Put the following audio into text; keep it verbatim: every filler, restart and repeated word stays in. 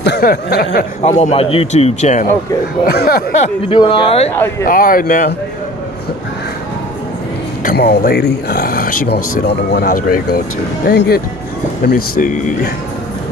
I'm on my YouTube channel. Okay, buddy. You doing all right? Oh, yeah. All right now. Come on, lady. Ah, she gonna sit on the one I was ready to go to. Dang it. Let me see.